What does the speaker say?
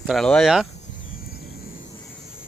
Tráelo de allá.